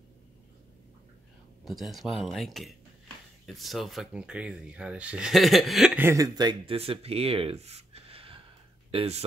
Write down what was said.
But that's why I like it. It's so fucking crazy how this shit it like disappears. It's